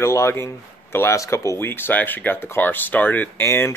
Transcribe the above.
Logging the last couple of weeks. I actually got the car started and